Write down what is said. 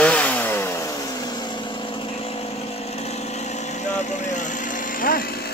Ne yapalım ya? Ha?